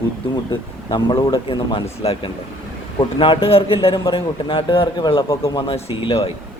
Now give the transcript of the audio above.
ബുദ്ധിമുട്ട് നമ്മളൂടൊക്കെ ഒന്ന് മനസ്സിലാക്കണ്ടേ. കുട്ടനാട്ടുകാർക്ക് എല്ലാവരും പറയും കുട്ടനാട്ടുകാർക്ക് വെള്ളപ്പൊക്കം വന്നാൽ ശീലമായി.